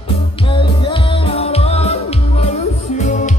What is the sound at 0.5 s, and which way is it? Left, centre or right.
Music, centre.